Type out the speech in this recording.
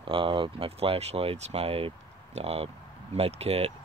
My flashlights, my med kit.